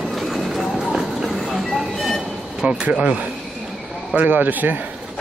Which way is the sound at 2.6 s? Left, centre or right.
Right.